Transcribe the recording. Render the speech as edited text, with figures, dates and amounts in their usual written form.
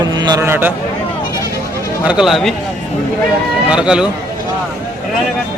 ఉన్నారన్నట. మరకలు అవి మరకలు.